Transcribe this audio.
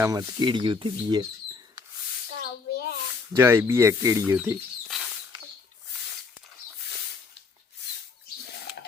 આમાં કીડિયું થી બે જય બે કીડિયું થી.